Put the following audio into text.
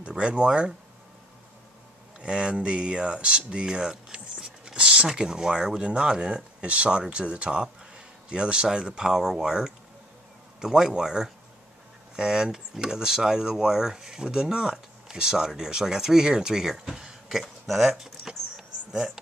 The red wire and the second wire with the knot in it is soldered to the top. The other side of the power wire, the white wire, and the other side of the wire with the knot is soldered here. So I got three here and three here. Okay, now that